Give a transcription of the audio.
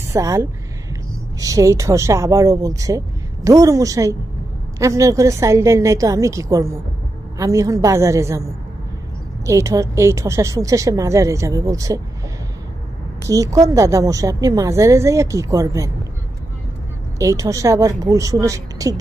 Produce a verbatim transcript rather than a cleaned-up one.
চাল। সেই ঠসা আবারও বলছে, ধুর মশাই, আপনার ঘরে চাইল ডাইল নাই তো আমি কি করবো, আমি এখন বাজারে যাবো। এই এই ঠসা শুনছে সে মাজারে যাবে। বলছে, কি কন দাদা মশাই, আপনি মাজারে যাইয়া কি করবেন? এই ঠসা আবার ভুল শুনে ঠিক।